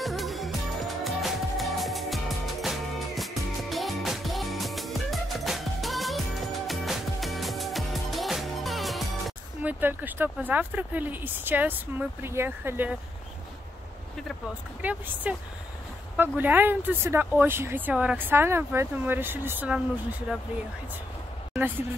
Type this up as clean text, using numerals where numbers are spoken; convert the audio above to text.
Мы только что позавтракали, и сейчас мы приехали к Петропавловской крепости. Погуляем тут сюда. Очень хотела Роксана, поэтому мы решили, что нам нужно сюда приехать. Нас не